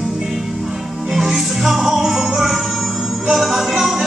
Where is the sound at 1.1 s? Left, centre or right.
Centre.